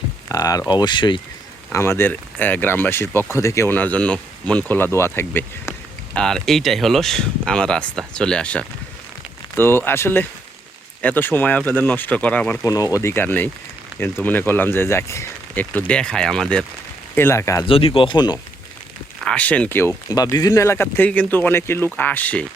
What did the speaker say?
আর অবশ্যই আমাদের গ্রামবাসীর পক্ষ থেকে ওনার জন্য মন খোলা দোয়া থাকবে। আর এইটাই হলো আমার রাস্তা চলে আসার। তো আসলে এত সময় আপনাদের নষ্ট করা আমার কোনো অধিকার নেই, কিন্তু মনে করলাম যে যাক একটু দেখায় আমাদের এলাকা। যদি কখনো আসেন কেউ, বা বিভিন্ন এলাকার থেকে কিন্তু অনেকে লোক আসে।